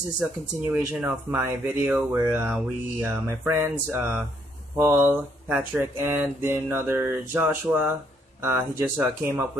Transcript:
This is a continuation of my video where my friends, Paul, Patrick, and then another Joshua, he just came up